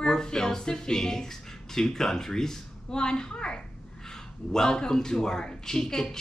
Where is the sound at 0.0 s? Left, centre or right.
Centre.